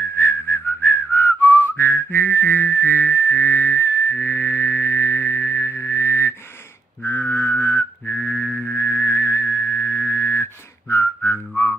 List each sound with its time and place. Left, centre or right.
0.0 s whistling: left
8.5 s a sound: centre
8.7 s music: left